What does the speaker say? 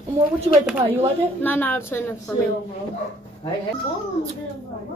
Amor, what you rate the pie? You like it? 9 out of 10 for me.